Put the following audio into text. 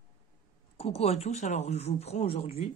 Coucou à tous, alors je vous prends aujourd'hui.